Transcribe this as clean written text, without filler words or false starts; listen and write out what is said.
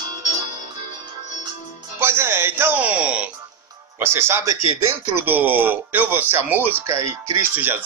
Pois é, então, você sabe que dentro do Eu, Você, a Música e Cristo Jesus,